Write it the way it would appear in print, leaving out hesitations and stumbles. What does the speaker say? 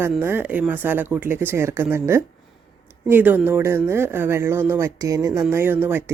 വന്ന് ഈ മസാലക്കൂട്ടിലേക്ക് ചേർക്കുന്നുണ്ട്. ഇനി ഇതൊന്നുകൂടെ ഒന്ന് വെള്ളം ഒന്ന് വറ്റിയതിന് നന്നായി ഒന്ന് വറ്റി.